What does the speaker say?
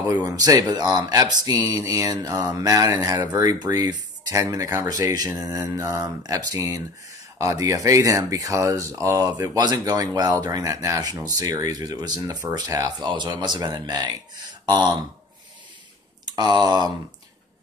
Wouldn't say, but Epstein and Maddon had a very brief 10-minute conversation, and then Epstein DFA'd him because of it wasn't going well during that national series, because it was in the first half. Oh, so it must have been in May.